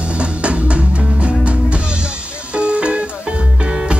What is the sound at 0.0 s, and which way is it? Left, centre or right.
Music, right.